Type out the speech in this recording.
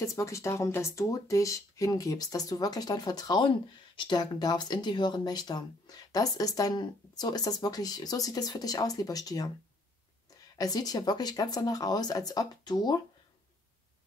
Jetzt wirklich darum, dass du dich hingibst, dass du wirklich dein Vertrauen stärken darfst in die höheren Mächte. Das ist dann, so ist das wirklich, so sieht es für dich aus, lieber Stier. Es sieht hier wirklich ganz danach aus, als ob du